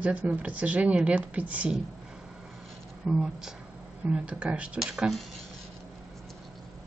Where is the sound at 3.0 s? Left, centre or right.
Centre.